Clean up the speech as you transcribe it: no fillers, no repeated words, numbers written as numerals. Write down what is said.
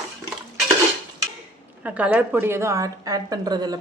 நான் கலர் பொடி எதுவும் ஆட் பண்ணுறதில்ல.